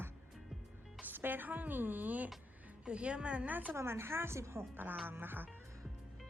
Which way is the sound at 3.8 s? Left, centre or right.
Right.